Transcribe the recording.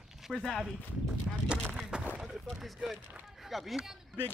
Where's Abby? Abby's right here. What the fuck is good? You got beef? Big.